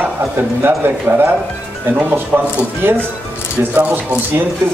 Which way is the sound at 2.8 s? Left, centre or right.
Right.